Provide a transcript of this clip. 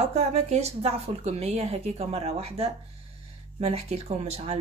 هكا ما كانش تضاعفوا الكمية هكاكا مرة واحدة، ما نحكي لكم مش على.